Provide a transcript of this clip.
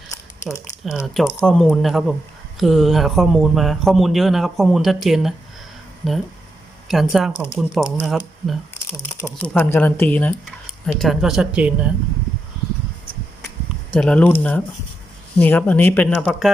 เจาะข้อมูลนะครับผมคือหาข้อมูลมาข้อมูลเยอะนะครับ ข้อมูลชัดเจนนะ การสร้างของคุณป๋องนะครับนะของป๋องสุพรรณการันตีนะรายการก็ชัดเจนนะ แต่ละรุ่นนะ นี่ครับ อันนี้เป็นอัปปาก้า